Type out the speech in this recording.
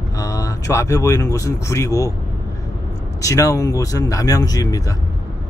저 앞에 보이는 곳은 구리고 지나온 곳은 남양주입니다.